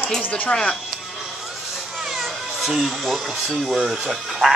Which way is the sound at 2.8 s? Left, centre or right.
Centre.